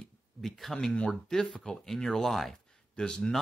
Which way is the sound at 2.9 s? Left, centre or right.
Centre.